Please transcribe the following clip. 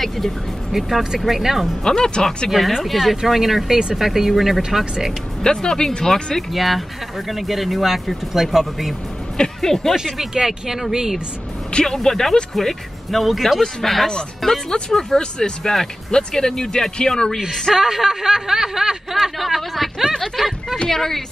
To differ. You're toxic right now. I'm not toxic right now. Because you're throwing in our face the fact that you were never toxic. That's not being toxic. Yeah, we're gonna get a new actor to play Papa B. What should we get? Keanu Reeves. But that was quick. No, we'll get That was Jason fast. Momoa. Let's reverse this back. Let's get a new dad, Keanu Reeves. No, I was like, let's get Keanu Reeves.